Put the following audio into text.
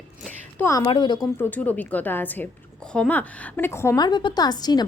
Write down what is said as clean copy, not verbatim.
তো আমারও এরকম প্রচুর অভিজ্ঞতা আছে। ক্ষমা মানে ক্ষমার ব্যাপার তো আসছেই না।